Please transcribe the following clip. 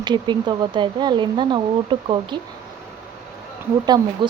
Clipping ತೊಗೋತಾ ಇದ್ದೆ. ಅಲ್ಲಿಂದ ನಾವು ಊಟಕ್ಕೆ ಹೋಗಿ ಊಟ ಮುಗಿಸ್.